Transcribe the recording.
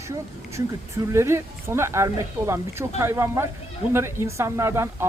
Çünkü türleri sona ermekte olan birçok hayvan var. Bunları insanlardan